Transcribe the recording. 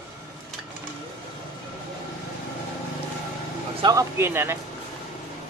Còn 6 ốc ghim nè nè.